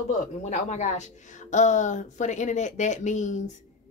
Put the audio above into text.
Up. And when, oh my gosh, for the internet, that means